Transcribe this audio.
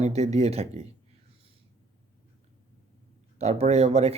পানিতে দিয়ে থাকি। তারপরে এবারে।